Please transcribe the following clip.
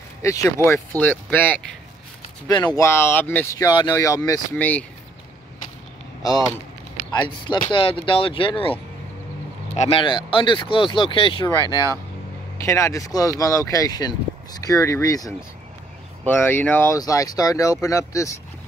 It's your boy Flip back. It's been a while. I've missed y'all. I know y'all missed me. I just left the Dollar General. I'm at an undisclosed location right now. Cannot disclose my location for security reasons. But, you know, I was like starting to open up this.